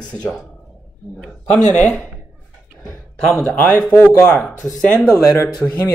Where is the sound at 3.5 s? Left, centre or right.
Centre.